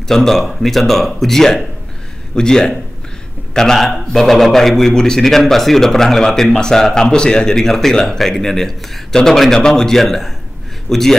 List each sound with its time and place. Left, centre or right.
0.1 s a man's voice: centre